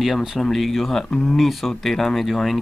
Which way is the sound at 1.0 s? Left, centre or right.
Centre.